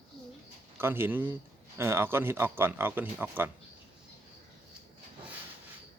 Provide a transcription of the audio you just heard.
ก้อนหิน เออเอาก้อนหินออกก่อน เอาก้อนหินออกก่อน